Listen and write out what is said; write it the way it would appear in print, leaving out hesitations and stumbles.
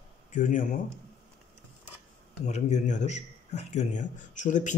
Görünüyor mu? Umarım görünüyordur. Heh, görünüyor. Şurada pin.